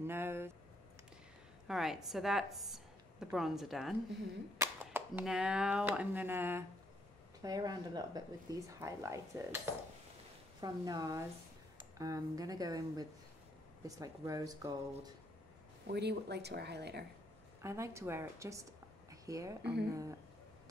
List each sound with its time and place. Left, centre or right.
0.0 s a sound: centre
1.7 s a woman's voice: centre
10.6 s speech: centre
15.9 s speech: right
17.6 s a woman's voice: centre
19.6 s speech: right
19.9 s speech: centre